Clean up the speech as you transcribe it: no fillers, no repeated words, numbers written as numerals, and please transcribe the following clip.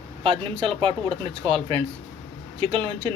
10 నిమిషాల పాటు ఉడకనిచ్చుకోవాలి friends. Chicken నుంచి.